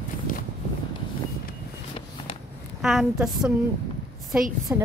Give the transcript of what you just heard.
And there's some seats in the